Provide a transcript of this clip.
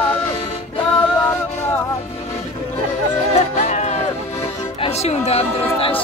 ტაში უნდა ამ დროს, ტაში.